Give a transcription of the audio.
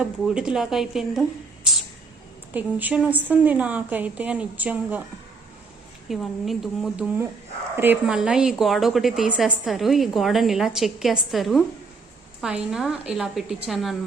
బూడిదలాగా అయిపోయిందో. టెన్షన్ వస్తుంది నాకైతే నిజంగా. ఇవన్నీ దుమ్ము దుమ్ము. రేపు మళ్ళీ ఈ గోడ ఒకటి తీసేస్తారు. ఈ గోడని ఇలా చెక్కేస్తారు. పైన ఇలా పెట్టించాను.